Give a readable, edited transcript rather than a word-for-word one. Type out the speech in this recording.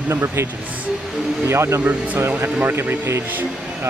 Number pages. The odd number, so I don't have to mark every page.